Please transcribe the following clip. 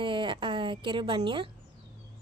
Kerubannya.